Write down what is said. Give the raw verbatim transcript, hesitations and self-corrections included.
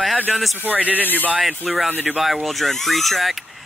I have done this before. I did it in Dubai and flew around the Dubai World Drone Prix track.